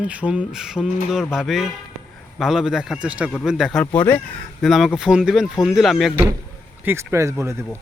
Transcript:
সুন্দরভাবে ভালোভাবে দেখার চেষ্টা করবেন। দেখার পরে দেন আমাকে ফোন দিবেন, ফোন দিলে আমি একদম ফিক্সড প্রাইস বলে দেবো।